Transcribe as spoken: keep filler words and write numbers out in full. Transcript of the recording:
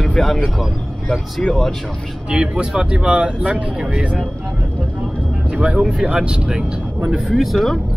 Sind wir angekommen beim Zielortschaft. Die Busfahrt, die war lang gewesen. Die war irgendwie anstrengend. Meine Füße.